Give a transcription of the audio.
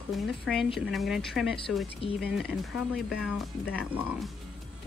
Including the fringe, and then I'm going to trim it so it's even and probably about that long.